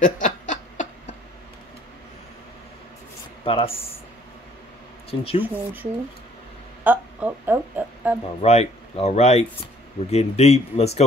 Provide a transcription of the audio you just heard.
Paras. Chinchou. Chinchou. Oh. All right, all right. We're getting deep. Let's go.